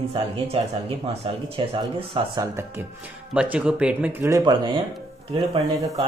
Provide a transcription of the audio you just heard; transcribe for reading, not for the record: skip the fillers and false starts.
3 साल के, 4 साल के, 5 साल के, 6 साल के, 7 साल तक के बच्चे को पेट में कीड़े पड़ गए हैं। कीड़े पड़ने का।